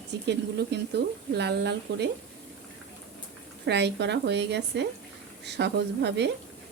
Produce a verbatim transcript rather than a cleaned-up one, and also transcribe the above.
চিকেনগুলো কিন্তু লাল লাল করে ফ্রাই করা হয়ে গেছে সহজভাবে।